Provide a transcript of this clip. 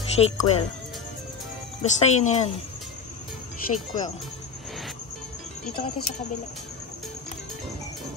Shake well. Basta yun na yun. Shake well. Dito ka sa kabila.